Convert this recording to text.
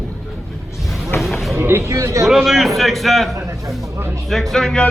200 geldi. Burada 180. 180 geldi.